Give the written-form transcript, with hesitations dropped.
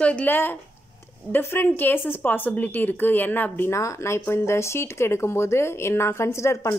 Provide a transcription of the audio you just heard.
So இதில் different cases possibility இருக்குது. என்ன அப்படின்னா, நான் இப்போ இந்த ஷீட்டுக்கு எடுக்கும்போது நான் கன்சிடர் பண்ணுற